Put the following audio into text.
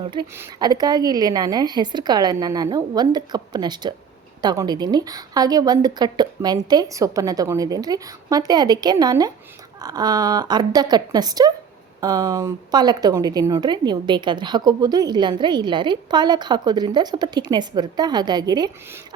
ನೋಡಿರಿ. ಅದಕ್ಕಾಗಿ ಇಲ್ಲಿ ನಾನು ಹೆಸರು ಕಾಳನ್ನು ನಾನು 1 ಕಪ್ನಷ್ಟು ತಗೊಂಡಿದ್ದೀನಿ. ಹಾಗೆ 1 ಕಟ್ಟು ಮೆಂತೆ ಸೊಪ್ಪನ್ನು ತೊಗೊಂಡಿದ್ದೀನಿ ರೀ. ಮತ್ತು ಅದಕ್ಕೆ ನಾನು ಅರ್ಧ ಕಟ್ನಷ್ಟು ಪಾಲಕ್ ತೊಗೊಂಡಿದ್ದೀನಿ ನೋಡಿರಿ. ನೀವು ಬೇಕಾದರೆ ಹಾಕೋಬೋದು, ಇಲ್ಲಾಂದರೆ ಇಲ್ಲ ರೀ. ಪಾಲಕ್ ಹಾಕೋದ್ರಿಂದ ಸ್ವಲ್ಪ ಥಿಕ್ನೆಸ್ ಬರುತ್ತೆ, ಹಾಗಾಗಿ ರೀ.